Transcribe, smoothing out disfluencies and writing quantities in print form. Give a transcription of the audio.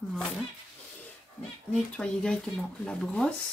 Voilà. Nettoyer directement la brosse.